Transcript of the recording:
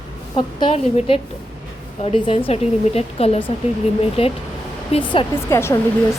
फक्त लिमिटेड डिझाईनसाठी, limited कलरसाठी, limited पीससाठीच cash on delivery.